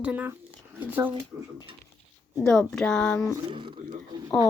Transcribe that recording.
Widzowie. Dobra. O.